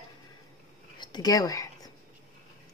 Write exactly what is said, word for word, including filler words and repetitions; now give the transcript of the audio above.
في اتجاه واحد.